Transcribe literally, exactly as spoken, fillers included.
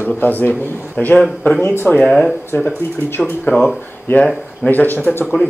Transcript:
Dotazy. Takže první, co je, co je takový klíčový krok, je, než začnete cokoliv.